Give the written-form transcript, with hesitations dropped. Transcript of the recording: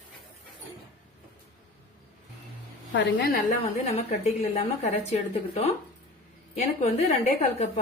பாருங்க, நல்லா வந்து நம்ம கட்டிகள் இல்லாம கரைச்சி எடுத்துக்கிட்டோம். எனக்கு வந்து 2.25 கப்.